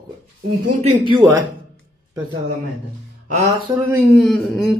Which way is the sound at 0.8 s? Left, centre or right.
Right.